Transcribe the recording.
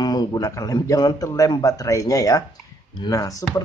Menggunakan lem, jangan terlem baterainya ya. Nah, seperti